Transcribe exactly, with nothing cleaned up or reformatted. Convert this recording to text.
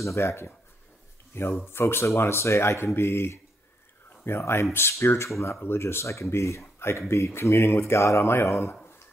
In a vacuum. You know, folks that want to say I can be, you know, I'm spiritual, not religious. I can be, I can be communing with God on my own.